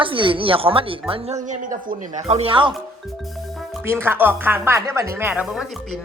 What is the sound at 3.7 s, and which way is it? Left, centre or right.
Speech, centre.